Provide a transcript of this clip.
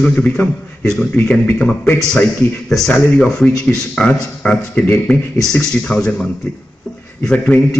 Going to become? He can become a pet psyche, the salary of which is आज के date में is 60,000 monthly. If a 20